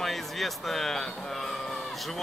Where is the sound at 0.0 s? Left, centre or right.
Centre.